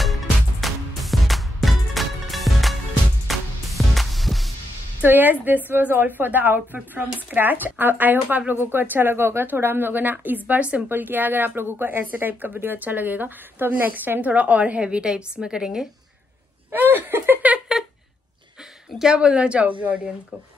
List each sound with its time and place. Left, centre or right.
0.0 s music: centre
5.0 s speech: right; by 15.9 s centre
16.7 s speech: right
18.9 s speech: centre